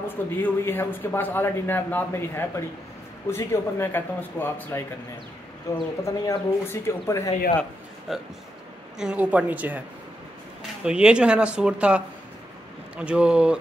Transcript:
उसको दी हुई है, उसके पास ऑलरेडी नाप मेरी है पड़ी, उसी के ऊपर मैं कहता हूँ उसको आप सिलाई करने हैं। तो पता नहीं अब वो उसी के ऊपर है या ऊपर नीचे है। तो ये जो है ना सूट था जो।